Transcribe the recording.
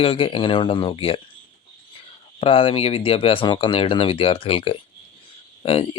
എങ്ങനെയുണ്ടെന്ന് നോക്കിയാൽ, പ്രാഥമിക വിദ്യാഭ്യാസമൊക്കെ നേടുന്ന വിദ്യാർത്ഥികൾക്ക്.